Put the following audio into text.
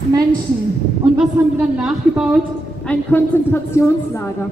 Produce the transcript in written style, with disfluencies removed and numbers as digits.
Menschen. Und was haben wir dann nachgebaut? Ein Konzentrationslager.